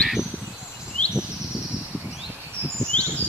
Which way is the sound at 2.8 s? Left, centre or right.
Right.